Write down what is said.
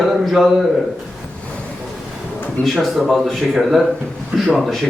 Kadar mücadele verdik. Nişasta bazlı şekerler şu anda şeker.